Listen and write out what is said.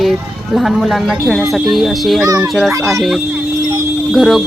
लहान मुलांना खेळण्यासाठी असे ॲडव्हेंचरस आहेत. घरं.